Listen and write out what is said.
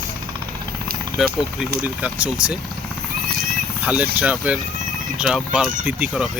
ব্যাপক রিবডির কাজ চলছে। হালের ড্রাফ বৃদ্ধি করা হয়েছে।